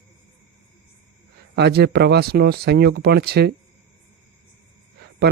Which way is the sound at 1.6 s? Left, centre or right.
Right.